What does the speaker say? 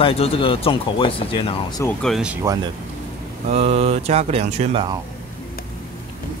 再就是这个重口味时间呢，是我个人喜欢的，加个2圈吧，哦。